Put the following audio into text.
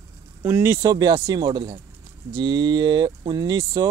1982 model है जी, ये 1900।